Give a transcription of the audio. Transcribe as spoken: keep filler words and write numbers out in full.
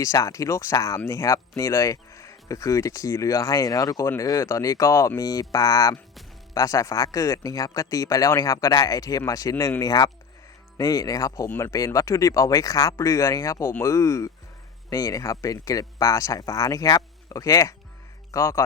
ศาจที่โลกสามนี่ครับนี่เลย ก็คือจะขี่เรือให้นะทุกคนเออตอนนี้ก็มีปลา ปลาสายฟ้าเกิดนะครับ ก็ตีไปแล้วนะครับ ก็ได้ไอเทมมาชิ้นหนึ่งนี่ครับ นี่นะครับผมมันเป็นวัตถุดิบเอาไว้คราฟเรือนะครับผมเออ นี่นะครับเป็นเกล็ดปลาสายฟ้านะครับโอเค ก็ก่อน